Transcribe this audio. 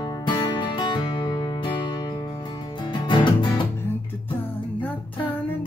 (no speech)